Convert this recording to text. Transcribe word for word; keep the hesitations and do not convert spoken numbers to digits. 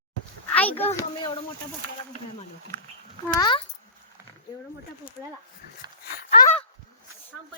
आई ग. मम्मी, एवढं मोठ्या भोपळ्याला भोपळ्या मारला. हा. एवढं मोठ्या भोपळ्याला. आ! थांब.